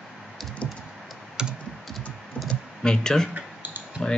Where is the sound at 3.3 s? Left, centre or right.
Right.